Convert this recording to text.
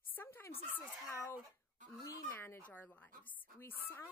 Sometimes this is how we manage our lives. We sound